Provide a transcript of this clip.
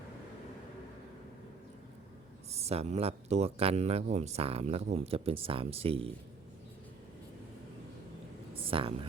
สำหรับตัวกันนะครับผม3นะครับผมจะเป็น 3 4 3